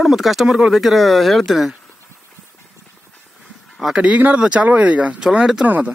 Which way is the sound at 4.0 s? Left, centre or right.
Right.